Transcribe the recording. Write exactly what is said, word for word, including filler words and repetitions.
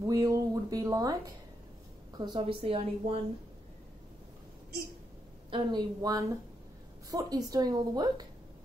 Wheel would be like, because obviously only one only one foot is doing all the work.